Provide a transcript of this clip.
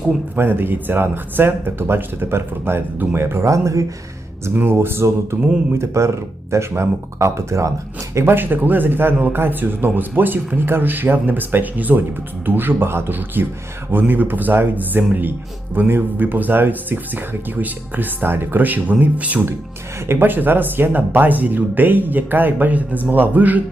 В мене дається ранг С, тобто, бачите, тепер Fortnite думає про ранги з минулого сезону, тому ми тепер теж маємо апати ранг. Як бачите, коли я залітаю на локацію з одного з босів, мені кажуть, що я в небезпечній зоні, бо тут дуже багато жуків. Вони виповзають з землі, вони виповзають з цих всіх якихось кристалів. Коротше, вони всюди. Як бачите, зараз я на базі людей, яка, як бачите, не змогла вижити.